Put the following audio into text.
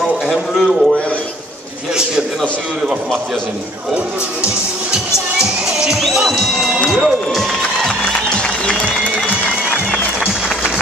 Frá Hemlu og er hér sétinn af Sigurði V. Matthíassyni. Já.